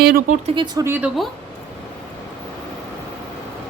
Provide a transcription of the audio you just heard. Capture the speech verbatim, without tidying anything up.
এর উপর থেকে ছড়িয়ে দেবো।